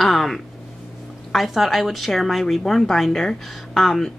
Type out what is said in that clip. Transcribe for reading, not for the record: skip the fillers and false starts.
I thought I would share my Reborn binder.